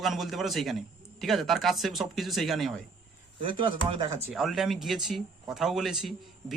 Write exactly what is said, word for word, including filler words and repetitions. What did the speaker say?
দোকান বলতে পারো সেইখানে, ঠিক আছে? তার কাজ সব কিছু সেইখানেই হয়। তো দেখতে পাচ্ছ, তোমাকে দেখাচ্ছি। অলরেডি আমি গিয়েছি, কথাও বলেছি।